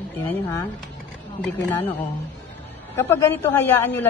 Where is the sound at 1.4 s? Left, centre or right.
Centre.